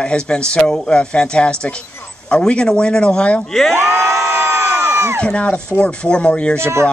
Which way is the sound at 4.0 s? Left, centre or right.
Right.